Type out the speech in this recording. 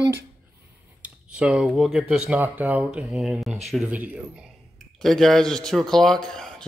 So we'll get this knocked out and shoot a video. Okay guys, it's 2 o'clock.